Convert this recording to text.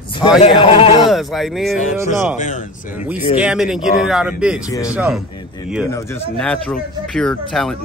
Oh yeah, on us, like nigga, hell no. We scamming and getting it out of bitch for sure. And you know, just natural, pure talent.